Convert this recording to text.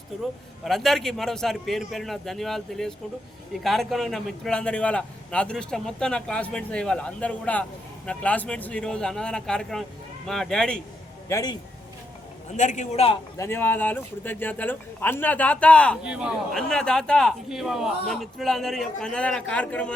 వారందరికీ మరోసారి పేరు పేరున ధన్యవాదాలు తెలియజేసుకుంటూ ఈ కార్యక్రమం నా మిత్రులందరూ ఇవాళ నా అదృష్టం మొత్తం నా క్లాస్మేట్స్ ఇవాళ అందరూ కూడా నా క్లాస్మేట్స్ ఈరోజు అన్నదాన కార్యక్రమం మా డాడీ అందరికీ కూడా ధన్యవాదాలు, కృతజ్ఞతలు. అన్నదాత అన్నదాత మా మిత్రులందరూ యొక్క అన్నదాన కార్యక్రమం.